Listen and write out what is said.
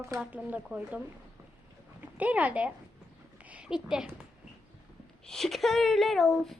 Kulaklığımı da koydum. Bitti herhalde. Bitti. Şükürler olsun.